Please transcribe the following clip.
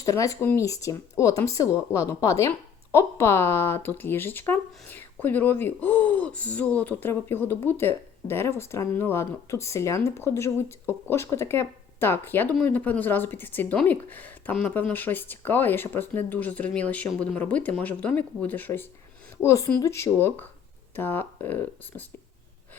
14 місці. О, там село. Ладно, падаємо. Опа, тут ліжечка. Кольорові. О, золото, треба б його добути. Дерево странне, ну ладно. Тут селяни, походу, живуть. Окошко таке. Так, я думаю, напевно, зразу піти в цей домик. Там, напевно, щось цікаве. Я ще просто не дуже зрозуміла, що ми будемо робити. Може, в доміку буде щось. О, сундучок. Та, в смысле?